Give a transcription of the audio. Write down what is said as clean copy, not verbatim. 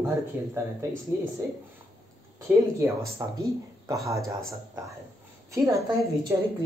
भर खेलता रहता है, इसलिए इसे खेल की अवस्था भी कहा जा सकता है। फिर आता है वैचारिक।